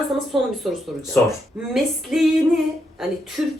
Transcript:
Sana son bir soru soracağım. Sor. Mesleğini hani Türk